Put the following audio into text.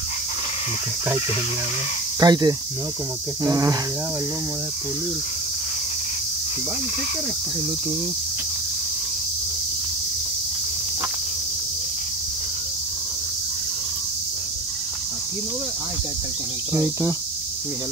Como que es caite, mira, ve. Caite. No, como que es caite, miraba el lomo de pulir. Vaya, ¿qué querés? El otro. Aquí no ve. Ah, ahí está el concentrado. Ahí está.